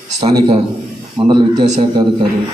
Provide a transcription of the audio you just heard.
స్థానిక మండల విద్యాశాఖ అధికారి.